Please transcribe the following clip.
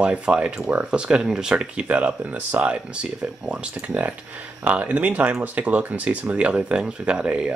Wi-Fi to work. Let's go ahead and just sort of keep that up in the side and see if it wants to connect. In the meantime, let's take a look and see some of the other things. We've got a